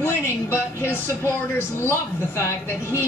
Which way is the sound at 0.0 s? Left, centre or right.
Left.